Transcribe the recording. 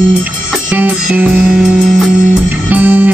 (no speech)